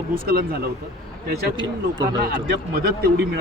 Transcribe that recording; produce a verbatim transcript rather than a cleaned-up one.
भूस्खलन झालं होतं, त्याच्यातील लोकांना अद्याप मदत तेवढी मिळाली.